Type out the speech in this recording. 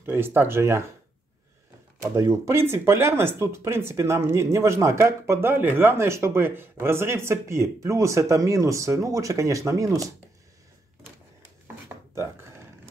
То есть также я подаю. В принципе, полярность тут, в принципе, нам не важна. Как подали, главное, чтобы в разрыв цепи. Плюс это минус. Ну, лучше, конечно, минус. Так.